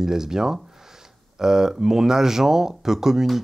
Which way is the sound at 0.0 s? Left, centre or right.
Centre.